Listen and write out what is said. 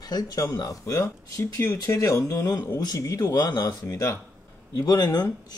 8점 나왔고요. CPU 최대 온도는 52도가 나왔습니다. 이번에는